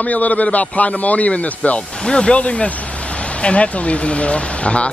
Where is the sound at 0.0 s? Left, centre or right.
Left.